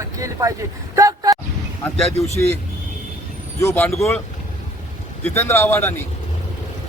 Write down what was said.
केली पाहिजे. डॉक्टर आणि त्या दिवशी जो बांडगुळ जितेंद्र आव्हाडांनी.